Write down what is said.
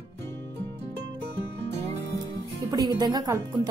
ఇప్పుడు ఈ విధంగా కలుపుకున్న